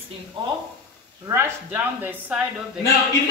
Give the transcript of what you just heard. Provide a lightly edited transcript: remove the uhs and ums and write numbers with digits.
In awe, rushed down the side of the Now, in